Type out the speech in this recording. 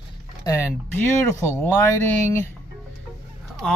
And beautiful lighting.